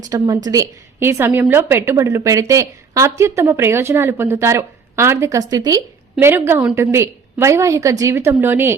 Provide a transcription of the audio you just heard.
మంచిది. ఈ సమయంలో పెట్టుబడులు పెడితే అత్యుత్తమ ప్రయోజనాలు పొందుతారు. ఆర్థిక స్థితి మెరుగ్గా ఉంటుంది. వైవాహిక జీవితంలోని